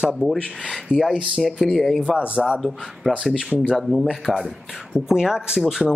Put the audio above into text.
Sabores, e aí sim é que ele é envasado para ser disponibilizado no mercado. O cunhaque, se você não